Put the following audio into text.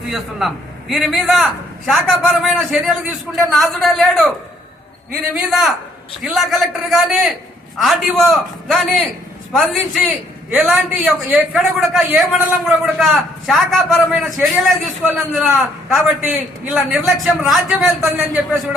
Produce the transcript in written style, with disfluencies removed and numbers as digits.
చేస్తున్నాం. దీని మీద శాఖాపరమైన చర్యలు తీసుకుంటే నాదుడే లేడు. దీని మీద జిల్లా కలెక్టర్ గాని ఆర్డీఓ గాని స్పందించి ఎలాంటి ఎక్కడ కూడా ఏ మండలం కూడా శాఖాపరమైన చర్యలే తీసుకోలేనందున కాబట్టి ఇలా నిర్లక్ష్యం రాజ్యం వెళ్తుంది అని చెప్పేసి.